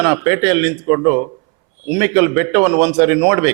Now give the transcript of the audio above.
ಪೇಟೆಯಲ್ಲಿ ನಿಂತ್ಕೊಂಡು ಉಮ್ಮಿಕಲ್ ಬೆಟ್ಟವನ್ನು ಒಂದ್ಸರಿ ನೋಡ್ಬೇಕು.